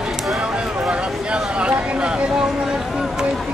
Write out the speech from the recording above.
Ya que me queda uno del 50.